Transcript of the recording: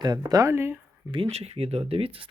Далі в інших відео. Дивіться.